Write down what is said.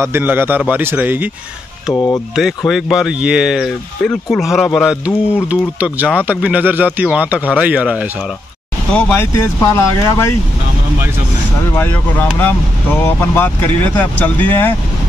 7 दिन लगातार बारिश रहेगी। तो देखो एक बार, ये बिल्कुल हरा भरा है, दूर दूर तक जहाँ तक भी नज़र जाती है वहाँ तक हरा ही हरा है सारा। तो भाई तेजपाल आ गया भाई। राम राम भाई सबने, सभी भाइयों को राम राम। तो अपन बात कर ही रहे थे, अब चल दिए हैं।